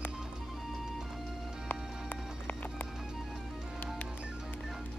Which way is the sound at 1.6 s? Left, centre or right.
Left.